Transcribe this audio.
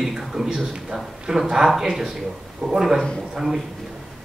가끔 있었습니다. 그리고 다 깨졌어요. 그 오래가지 못하는 것입니다.